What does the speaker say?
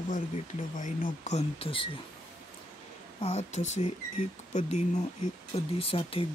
વર્ગ એટલે વાયનો ઘન થશે. આ થશે એક પદીનો એક પદી સાથે.